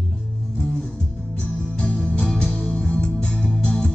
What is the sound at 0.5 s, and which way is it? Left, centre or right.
Music, centre.